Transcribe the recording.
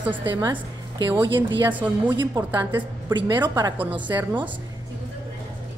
Estos temas que hoy en día son muy importantes, primero para conocernos.